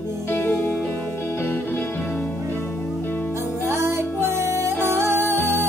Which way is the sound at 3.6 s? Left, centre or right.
Right.